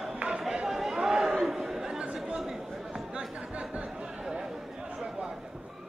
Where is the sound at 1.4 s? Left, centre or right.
Centre.